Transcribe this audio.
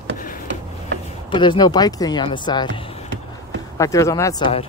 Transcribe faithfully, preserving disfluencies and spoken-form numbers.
But there's no bike thingy on this side, like there's on that side.